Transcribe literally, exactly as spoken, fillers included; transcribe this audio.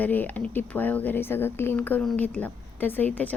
आणि टिपवाय वगैरे सगळं क्लीन करून घेतलं. त्याचंही त्याच्या.